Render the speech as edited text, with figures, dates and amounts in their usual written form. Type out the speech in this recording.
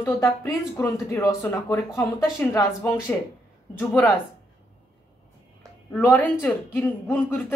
The Prince গ্রন্থটি রচনা করে ক্ষমতাসীন রাজবংশের যুবরাজ লরেঞ্জোর গুণকীর্তন।